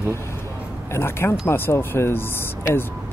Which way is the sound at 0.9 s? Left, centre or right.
Left.